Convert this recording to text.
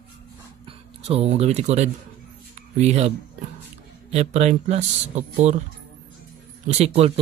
So gamitin ko red. We have f prime plus of 4 is equal to